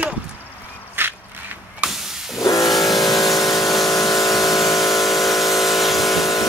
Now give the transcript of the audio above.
(no speech)